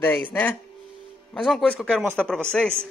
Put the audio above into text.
10, né? Mas uma coisa que eu quero mostrar pra vocês.